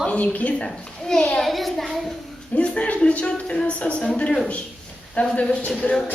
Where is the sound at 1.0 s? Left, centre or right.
Centre.